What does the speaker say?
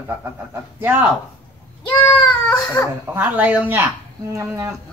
Vô. Vô. Con hát lây luôn nha.